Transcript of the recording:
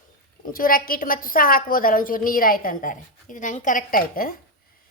ಒಂಚೂರು ಅಕ್ಕಿ ಹಿಟ್ಟು ಮತ್ತು ಸಹ ಹಾಕ್ಬೋದಲ್ಲ, ಒಂಚೂರು ನೀರು ಆಯ್ತು ಅಂತಾರೆ. ಇದು ನಂಗೆ ಕರೆಕ್ಟ್ ಆಯ್ತು.